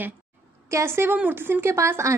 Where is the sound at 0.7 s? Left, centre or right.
Right.